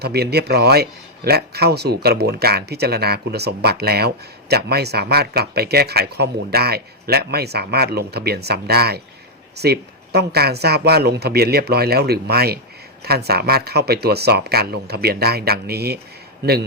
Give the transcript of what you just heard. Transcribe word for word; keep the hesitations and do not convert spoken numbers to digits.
ทะเบียนเรียบร้อย และเข้าสู่กระบวนการพิจารณาคุณสมบัติแล้ว จะไม่สามารถกลับไปแก้ไขข้อมูลได้ และไม่สามารถลงทะเบียนซ้ำได้ สิบ. ต้องการทราบว่าลงทะเบียนเรียบร้อยแล้วหรือไม่ ท่านสามารถเข้าไปตรวจสอบการลงทะเบียนได้ดังนี้ หนึ่ง.